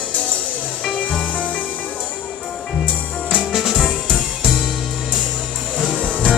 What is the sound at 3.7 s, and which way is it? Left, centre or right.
Music, right.